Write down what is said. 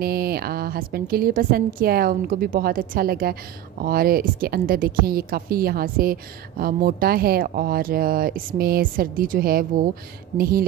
Husband के लिए पसंद किया है, उनको भी बहुत अच्छा लगा है। और इसके अंदर देखें, ये काफ़ी यहाँ से मोटा है और इसमें सर्दी जो है वो नहीं।